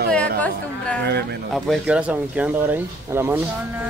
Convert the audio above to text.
Estoy acostumbrada. 9 menos. Ah, pues, ¿qué horas son? ¿Qué anda ahora ahí? A la mano. Son las